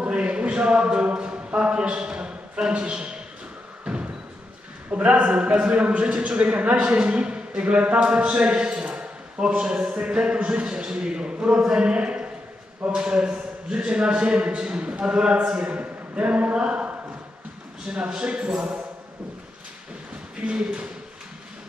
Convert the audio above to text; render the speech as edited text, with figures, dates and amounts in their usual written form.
Która je ujrzała, był papież Franciszek. Obrazy ukazują życie człowieka na ziemi, jego etapy przejścia poprzez sekretu życia, czyli jego urodzenie, poprzez życie na ziemi, czyli adorację demona, czy na przykład